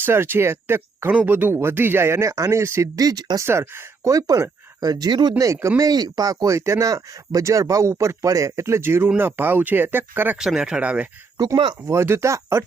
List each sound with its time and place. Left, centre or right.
0.0 s speech: right
1.1 s speech: right
1.5 s speech: right
2.3 s speech: right
2.8 s speech: right
3.4 s speech: right
4.1 s speech: right
5.4 s speech: right
5.9 s speech: right
10.3 s speech: centre
11.9 s speech: right